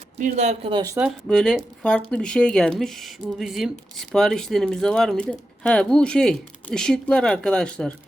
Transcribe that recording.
Bir de arkadaşlar böyle farklı bir şey gelmiş. Bu bizim siparişlerimizde var mıydı? Ha, bu şey ışıklar arkadaşlar.